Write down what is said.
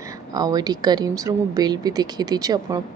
ଆଉ ଏଠି କରିମ୍ସର ମୁଁ ବିଲ୍ ବି ଦେଖେଇ ଦେଇଛି ଆପଣ।